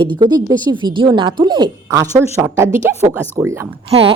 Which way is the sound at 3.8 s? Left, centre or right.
Right.